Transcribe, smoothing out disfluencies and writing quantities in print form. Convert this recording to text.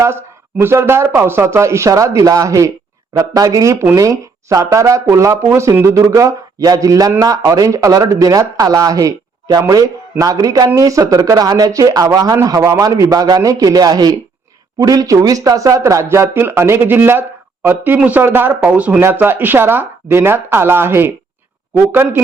तास मुसळधार पावसाचा इशारा दिला आहे. रत्नागिरी, पुणे, सातारा, कोल्हापूर, सिंधुदुर्ग या जिल्ह्यांना ऑरेंज अलर्ट देण्यात आला आहे. त्यामुळे नागरिकांनी सतर्क राहण्याचे आवाहन हवामान विभागाने केले आहे. पुढील 24 तासात राज्यातील अनेक जिल्ह्यात अतिमुसळधार पाऊस होण्याचा इशारा देण्यात आला आहे. कोकण.